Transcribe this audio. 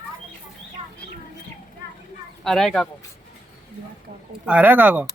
અરે કાકો. અરે કાકો.